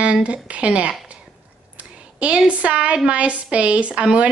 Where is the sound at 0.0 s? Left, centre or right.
Right.